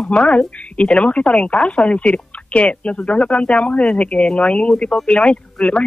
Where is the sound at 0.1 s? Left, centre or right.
Left.